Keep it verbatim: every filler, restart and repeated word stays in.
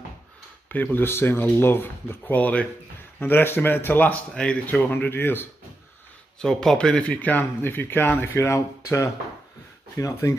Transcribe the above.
People just seem to love the quality, and they're estimated to last eighty to a hundred years. So pop in if you can. If you can't, if you're out, uh, if you're not thinking.